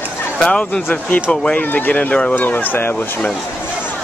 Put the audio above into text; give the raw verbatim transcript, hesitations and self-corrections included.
Thousands of people waiting to get into our little establishment.